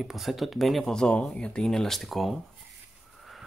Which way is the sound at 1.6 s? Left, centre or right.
Centre.